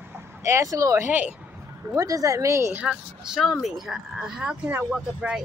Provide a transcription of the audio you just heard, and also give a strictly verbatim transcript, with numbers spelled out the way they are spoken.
Ask the Lord, hey, what does that mean? How, show me. How, how can I walk upright?